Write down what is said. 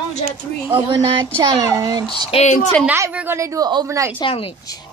Overnight challenge. And tonight we're gonna do an overnight challenge.